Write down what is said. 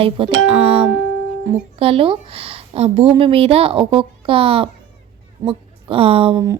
అయిపోతే ఆ ముక్కలు భూమి మీద ఒక్కొక్క.